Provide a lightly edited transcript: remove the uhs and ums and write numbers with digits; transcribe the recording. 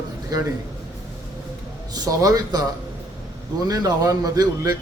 ठिकाणी स्वाभाविकता दोन्ही नावांमध्ये उल्लेख.